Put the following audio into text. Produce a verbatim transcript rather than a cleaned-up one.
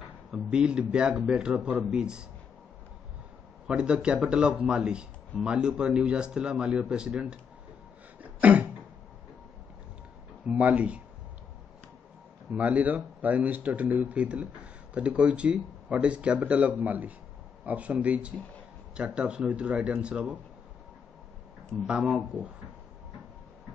Build Back Better for Bees. What is the capital of Mali? ମାଲି ଉପରେ news ଆସିଥିଲା। ମାଲିର president, ମାଲି ମାଲିର prime minister ନିଯୁକ୍ତି ହେଇଥିଲେ। ତ ଏଠି କହିଛି, "What is capital of Mali?" Option ଦେଇଛି। ଚାରିଟା ଅପସନ୍ ଭିତରୁ ରାଇଟ୍ ଆନ୍ସର୍ ହେବ ବାମାକୋ।